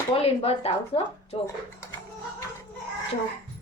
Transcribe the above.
ખોલીને બતાવશો. જો જો.